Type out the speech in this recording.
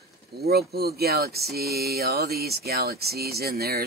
Whirlpool Galaxy, all these galaxies in there.